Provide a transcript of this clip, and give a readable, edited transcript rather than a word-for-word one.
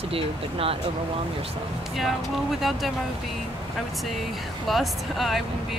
To do, but not overwhelm yourself. Yeah, well, without them I would be, I would say, lost. I wouldn't be